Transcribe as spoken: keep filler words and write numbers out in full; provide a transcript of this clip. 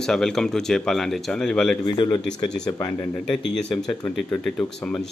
Welcome to Jaipal and channel. ఇవాళ వీడియోలో discuss చేసే పాయింట్ ఏంటంటే TS EAMCET twenty twenty టూకి సంబంధించిన.